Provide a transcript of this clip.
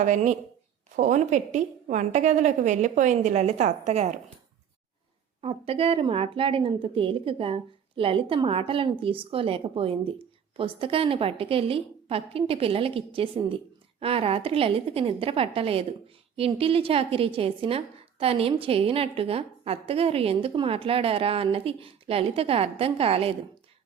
అవన్నీ. ఫోన్ పెట్టి వంటగదిలోకి వెళ్ళిపోయింది లలిత అత్తగారు. అత్తగారు మాట్లాడినంత తేలికగా లలిత మాటలను తీసుకోలేకపోయింది. పుస్తకాన్ని పట్టుకెళ్ళి పక్కింటి పిల్లలకి ఇచ్చేసింది. ఆ రాత్రి లలితకి నిద్ర పట్టలేదు. ఇంటిల్లి చాకిరీ చేసినా తనేం చేయనట్టుగా అత్తగారు ఎందుకు మాట్లాడారా అన్నది లలితకు అర్థం కాలేదు.